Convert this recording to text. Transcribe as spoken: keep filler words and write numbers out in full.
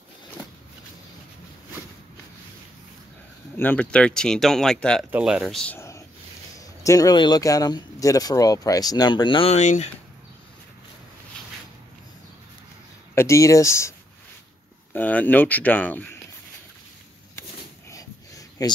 Number thirteen. Don't like that, the letters. Didn't really look at them. Did it for all price. Number nine. Adidas. Uh, Notre Dame. Here's